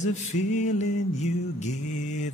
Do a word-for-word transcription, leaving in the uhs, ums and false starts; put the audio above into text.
A feeling you give.